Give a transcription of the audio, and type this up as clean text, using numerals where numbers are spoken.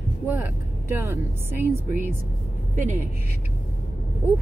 Work done. Sainsbury's finished. Ooh.